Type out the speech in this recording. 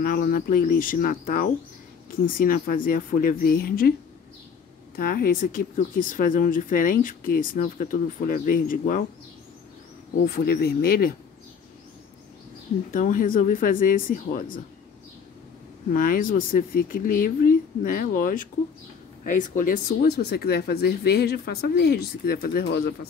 Lá na playlist Natal, que ensina a fazer a folha verde, tá? Esse aqui porque eu quis fazer um diferente, porque senão fica tudo folha verde igual, ou folha vermelha. Então, resolvi fazer esse rosa. Mas você fique livre, né? Lógico. A escolha é sua. Se você quiser fazer verde, faça verde. Se quiser fazer rosa, faça.